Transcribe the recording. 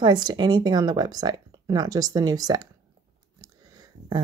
Applies to anything on the website, not just the new set.